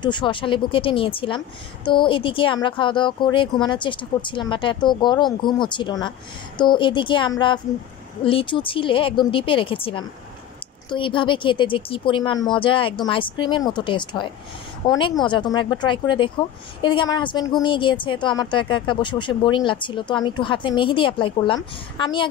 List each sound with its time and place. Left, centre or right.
0.0 s a woman's voice: centre